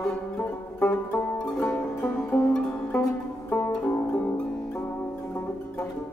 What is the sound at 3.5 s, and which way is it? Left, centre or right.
Music, left.